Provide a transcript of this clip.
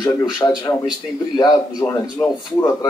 Jamil Chade realmente tem brilhado no jornalismo, é um furo atrás.